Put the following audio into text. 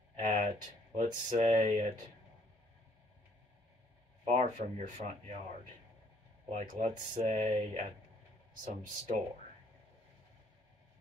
At, let's say, at far from your front yard, like let's say at some store.